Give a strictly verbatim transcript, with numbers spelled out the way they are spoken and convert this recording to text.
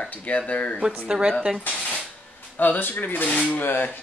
Together. What's the red thing? Oh, those are gonna be the new uh,